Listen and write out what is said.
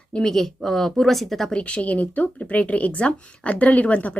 ನಿಮಗೆ ಪೂರ್ವ ಸಿದ್ಧತಾ ಪರೀಕ್ಷೆ ಏನಿತ್ತು, ಪ್ರಿಪರೇಟರಿ ಎಕ್ಸಾಮ್, ಅದರಲ್ಲಿರುವಂಥ.